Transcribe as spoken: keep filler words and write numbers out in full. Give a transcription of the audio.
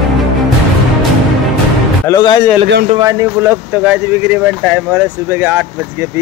Hello guys, welcome to my new blog. तो guys तकरीबन time हो रहा है सुबह के आठ बज के।